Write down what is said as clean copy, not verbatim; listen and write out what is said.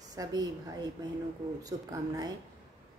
सभी भाई बहनों को शुभकामनाएं।